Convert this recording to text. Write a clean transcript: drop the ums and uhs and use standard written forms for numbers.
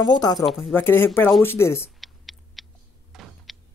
Voltar, tropa. Vai querer recuperar o loot deles.